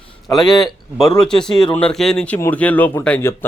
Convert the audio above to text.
అలాగే బరువులు వచ్చేసి 2.5 కేజీ నుంచి 3 కేజీల లోపు ఉంటాయని చెప్తాను.